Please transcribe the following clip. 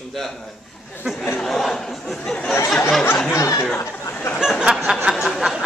That night. You're wrong. It actually comes from Humancare.